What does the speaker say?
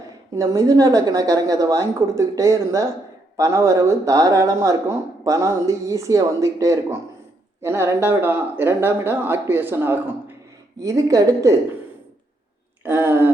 இந்த மிதுன லக்னக்காரங்க அதை வாங்கி கொடுத்துக்கிட்டே இருந்தால் பண வரவு தாராளமாக இருக்கும். பணம் வந்து ஈஸியாக வந்துக்கிட்டே இருக்கும். ஏன்னா ரெண்டாம் இடம் ஆக்டிவேஷன் ஆகும். இதுக்கு அடுத்து.